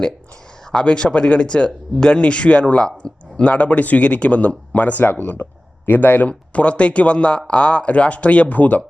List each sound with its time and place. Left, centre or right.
0.7 s speech: centre